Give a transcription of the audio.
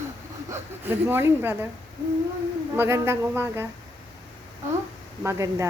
Good morning, brother. Magandang umaga. Oh? Maganda.